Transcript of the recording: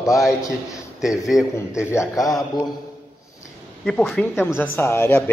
Bike, TV com TV a cabo. E por fim temos essa área.